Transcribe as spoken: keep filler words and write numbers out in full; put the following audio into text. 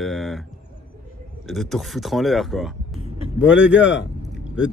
Et de tout refoutre en l'air, quoi. Bon les gars, le